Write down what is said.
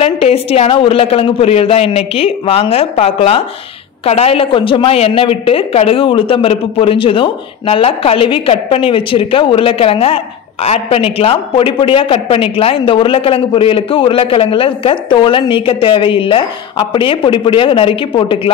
டேஸ்டியான உருளைக்கிழங்கு பொரியல் தான் இன்னைக்கு. வாங்க பார்க்கலாம். கடாயில் கொஞ்சமாக எண்ணெய் விட்டு கடுகு உளுத்தம்பருப்பு பொரிஞ்சதும் நல்லா கழுவி கட் பண்ணி வச்சுருக்க உருளைக்கிழங்க ஆட் பண்ணிக்கலாம். பொடி பொடியாக கட் பண்ணிக்கலாம். இந்த உருளைக்கிழங்கு பொரியலுக்கு உருளைக்கிழங்குல இருக்க தோலை நீக்க தேவையில்லை, அப்படியே பொடி பொடியாக நறுக்கி போட்டுக்கலாம்.